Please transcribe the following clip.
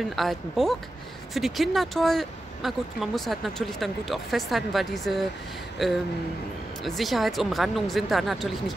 Alten Burg. Für die Kinder toll. Na gut, man muss halt natürlich dann gut auch festhalten, weil diese Sicherheitsumrandungen sind da natürlich nicht.